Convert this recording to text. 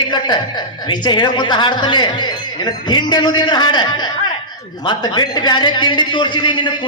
ಕಟ್ಟ ವಿಷಯ ಹೇಳ್ಕೊಂತ ಹಾಡ್ತಾನೆ. ನಿನ್ನ ತಿಂಡಿ ಅನ್ನೋದಿದ್ರ ಹಾಡ, ಮತ್ತ ಬಿಟ್ಟು ಬ್ಯಾರೆ ತಿಂಡಿ ತೋರಿಸಿದಿ ನಿನ್ನ.